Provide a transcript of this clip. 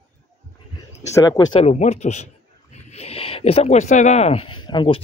Esta es la Cuesta de los Muertos. Esta cuesta era angostia.